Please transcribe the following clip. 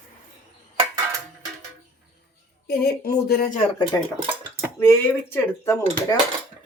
ഇനി മുതിര ചേർക്കട്ടെ കേട്ടോ. വേവിച്ചെടുത്ത മുതിര.